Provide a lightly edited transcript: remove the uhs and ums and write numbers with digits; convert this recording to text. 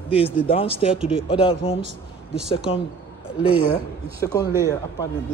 This is the downstairs to the other rooms, the second layer apartment.